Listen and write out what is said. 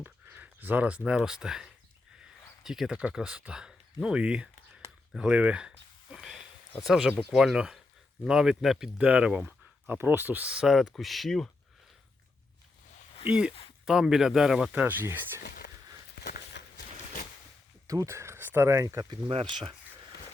Зараз не росте. Тільки така красота. Ну і гливи. А це вже буквально навіть не під деревом, а просто серед кущів. І там біля дерева теж є. Тут старенька, підмерша.